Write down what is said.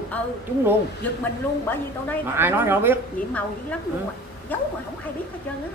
Ừ. Chúng luôn. Giật mình luôn, bởi vì tôi đây mà ai nói nó biết. Nhiệm màu dữ lắm luôn mà giấu mà không ai biết hết trơn á.